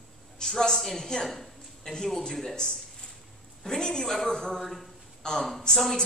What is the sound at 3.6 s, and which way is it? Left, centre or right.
A man's voice, centre.